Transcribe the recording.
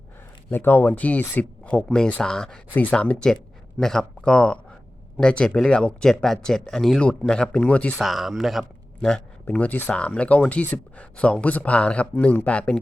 แล้วก็วันที่ 16 เมษา43เป็น7นะครับก็ได้ 7 เป็นเลขดับออก787 อันนี้หลุดนะครับเป็นงวดที่3นะครับนะเป็นงวดที่ 3 แล้วก็วันที่ 12 พฤษภานะครับ18 เป็น